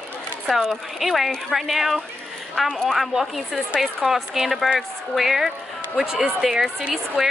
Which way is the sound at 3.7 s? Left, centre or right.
Centre.